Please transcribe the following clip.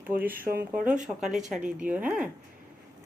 পরিশ্রম করো, সকালে ছাড়িয়ে দিও, হ্যাঁ।